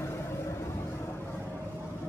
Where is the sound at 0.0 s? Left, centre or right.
Left.